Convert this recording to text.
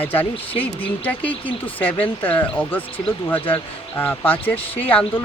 জানি। সেই দিনটাকেই কিন্তু 7th August ছিল 2005-এর সেই আন্দোলন।